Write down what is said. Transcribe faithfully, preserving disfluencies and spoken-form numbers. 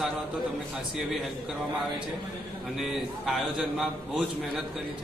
સારો હતો. તમને ખાસી એવી હેલ્પ કરવામાં આવે છે અને આયોજનમાં બહુ જ મહેનત કરી છે.